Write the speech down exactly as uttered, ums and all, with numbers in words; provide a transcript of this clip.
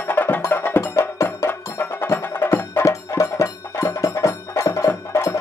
(no speech)